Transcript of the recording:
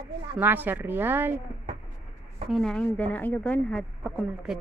12 ريال. هنا عندنا أيضا هذا الطقم.